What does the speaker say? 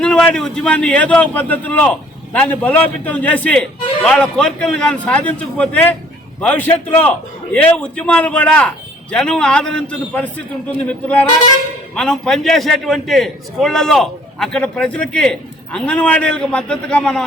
అంగన్వాడీ ఉద్యమాన్ని ఏదో ఒక పద్ధతుల్లో దాన్ని బలోపేతం చేసి వాళ్ళ కోరికలను కానీ సాధించకపోతే భవిష్యత్తులో ఏ ఉద్యమాలు కూడా జనం ఆదరించని పరిస్థితి ఉంటుంది. మిత్రులారా, మనం పనిచేసేటువంటి స్కూళ్లలో అక్కడ ప్రజలకి అంగన్వాడీలకు మద్దతుగా మనం.